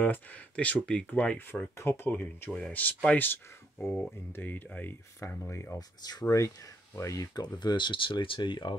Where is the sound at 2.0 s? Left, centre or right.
Left.